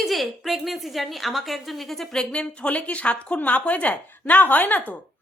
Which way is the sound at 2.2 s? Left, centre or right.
Centre.